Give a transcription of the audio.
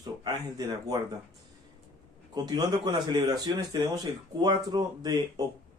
Ángel de la Guarda. Continuando con las celebraciones, tenemos el 4 de